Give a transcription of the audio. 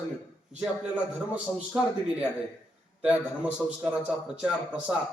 जे आपल्याला धर्मसंस्कार दिलेले आहेत, त्या धर्मसंस्काराचा प्रचार प्रसार.